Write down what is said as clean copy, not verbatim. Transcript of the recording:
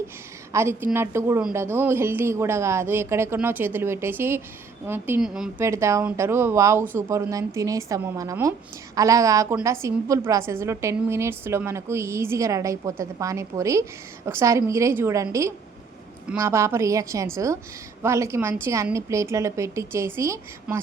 అది తిన్నట్టు కూడా ఉండదు, హెల్తీ కూడా కాదు. ఎక్కడెక్కడనో చేతులు పెట్టేసి పెడతా ఉంటారు. వావ్ సూపర్ ఉందని తినేస్తాము మనము. అలా కాకుండా సింపుల్ ప్రాసెస్లో 10 మినిట్స్లో మనకు ఈజీగా రెడీ అయిపోతుంది పానీపూరి. ఒకసారి మీరే చూడండి మా పాప రియాక్షన్స్. వాళ్ళకి మంచిగా అన్ని ప్లేట్లలో పెట్టించేసి మా.